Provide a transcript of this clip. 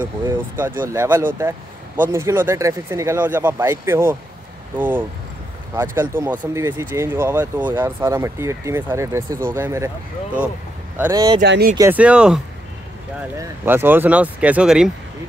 होए, उसका जो लेवल होता है बहुत मुश्किल होता है ट्रैफिक से निकलना। और जब आप बाइक पे हो तो आजकल तो मौसम भी वैसे ही चेंज हुआ हुआ है, तो यार सारा मट्टी वट्टी में सारे ड्रेसेस हो गए मेरे। तो अरे जानी कैसे हो? क्या हाल है? बस और सुनाओ कैसे हो करीम?